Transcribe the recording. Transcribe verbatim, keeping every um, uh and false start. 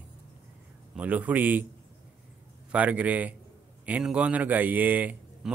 Mulufuri fargre en gonrga ye.